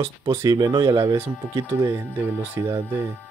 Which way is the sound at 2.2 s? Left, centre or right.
Right.